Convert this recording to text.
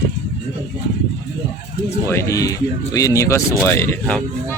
สวยดีอุ้ยอันนี้ก็สวยครับ